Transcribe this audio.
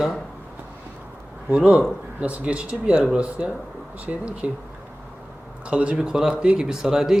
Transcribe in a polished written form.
Bunu nasıl geçici bir yer burası ya? Şey değil ki. Kalıcı bir konak değil ki, bir saray değil.